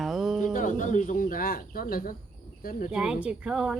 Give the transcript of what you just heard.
Chỉ khởi.